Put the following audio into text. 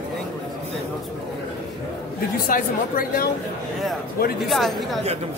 English. He said don't speak English. Did you size him up right now? Yeah. What did you say? He got.